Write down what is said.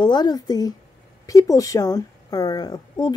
A lot of the people shown are older.